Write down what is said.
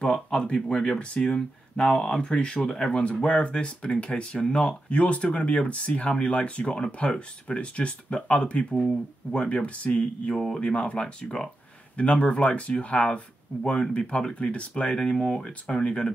but other people won't be able to see them. Now, I'm pretty sure that everyone's aware of this, but in case you're not, you're still going to be able to see how many likes you got on a post, but it's just that other people won't be able to see the amount of likes you got. The number of likes you have won't be publicly displayed anymore. It's only going to